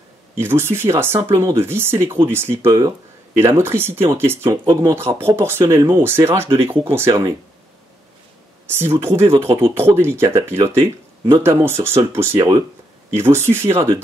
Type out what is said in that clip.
Il vous suffira simplement de visser l'écrou du slipper et la motricité en question augmentera proportionnellement au serrage de l'écrou concerné. Si vous trouvez votre auto trop délicate à piloter, notamment sur sol poussiéreux, il vous suffira de